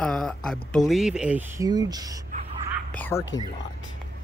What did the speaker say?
I believe, a huge parking lot.